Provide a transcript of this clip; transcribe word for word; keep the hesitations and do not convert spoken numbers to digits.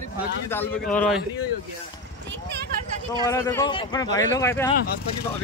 और भाई तो वाला देखो अपने भाई लोग आए थे। हाँ।